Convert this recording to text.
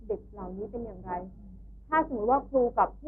เด็กเหล่านี้เป็นอย่างไร ถ้าสมมติว่าครูกับผู้